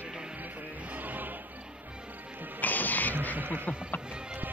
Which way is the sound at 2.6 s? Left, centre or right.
Left.